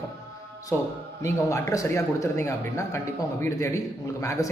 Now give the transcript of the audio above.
So நீங்கள் உங்கள் address சரியாக கொடுத்துருந்தீங்க அப்படின்னா கண்டிப்பாக உங்கள் வீடு தேடி உங்களுக்கு மேகசின்.